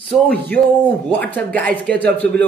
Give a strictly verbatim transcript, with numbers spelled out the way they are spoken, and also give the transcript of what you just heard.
So yo what's up guys, कैसे हो आप सभी लोग?